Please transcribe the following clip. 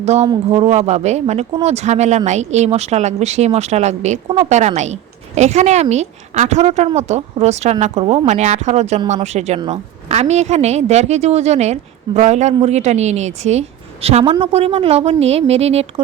একদম ঘরোয়াভাবে, মানে কোনো ঝামেলা নাই, এই মশলা লাগবে সেই মশলা লাগবে, কোনো প্যারা নাই। এখানে আমি 18টার মতো রোস্ট রান্না করব, মানে 18 জন মানুষের জন্য। আমি এখানে 1.5 কেজি ওজনের ব্রয়লার মুরগিটা নিয়ে নিয়েছি। সামান্য পরিমাণ লবণ নিয়ে মেরিনেট করে।